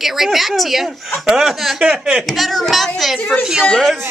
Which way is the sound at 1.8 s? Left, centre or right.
Centre.